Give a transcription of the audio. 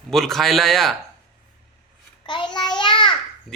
बोल, खायला या. खायला या.